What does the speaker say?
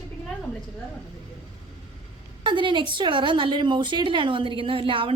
ഷിപ്പിങ്ങിലാണ് നമ്മൾ ചുരിദാർ കൊണ്ടുവന്നിരിക്കുന്നത്. അതിന് നെക്സ്റ്റ് കളർ നല്ലൊരു മൗ ഷെയ്ഡിലാണ് വന്നിരിക്കുന്നത്. ഒരു ലാവണ്ടർ.